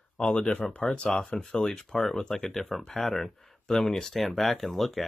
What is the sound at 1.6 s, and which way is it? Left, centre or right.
Speech, centre.